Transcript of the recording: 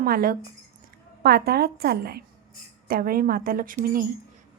मालक पाताळात चाललाय. त्यावेळी माता लक्ष्मीने.